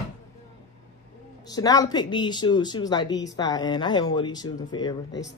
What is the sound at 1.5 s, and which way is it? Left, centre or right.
Speech, centre.